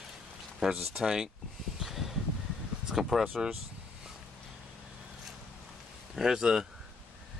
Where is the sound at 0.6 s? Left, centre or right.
Centre.